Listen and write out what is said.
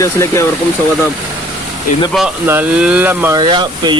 വീഡിയോസിലേക്ക് അവർക്കും സ്വാഗതം. ഇന്നിപ്പോ നല്ല മഴ.